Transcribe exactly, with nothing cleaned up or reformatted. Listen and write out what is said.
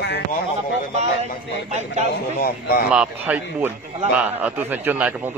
ម្ភៃបួន បាទ ទស្សនិកជនដែលកំពុង។